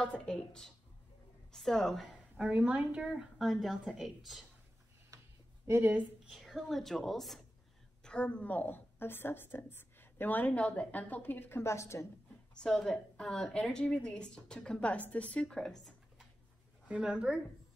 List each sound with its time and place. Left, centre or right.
0.0 s a woman's voice: centre
2.3 s a woman's voice: centre
5.1 s a sound: right
6.2 s a woman's voice: centre; by 12.1 s left
12.5 s a woman's voice: centre
16.9 s speech: centre